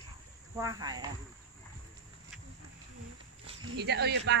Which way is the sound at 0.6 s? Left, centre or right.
Centre.